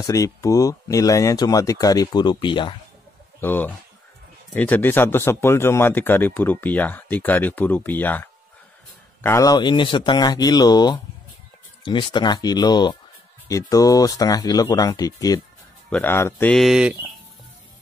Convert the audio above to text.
1000, nilainya cuma 3.000 rupiah. Tuh. Ini jadi satu sepul cuma 3.000 rupiah, 3.000 rupiah. Kalau ini setengah kilo, ini setengah kilo, itu setengah kilo kurang dikit. Berarti.